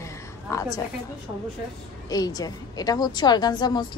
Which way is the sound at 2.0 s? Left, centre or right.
Centre.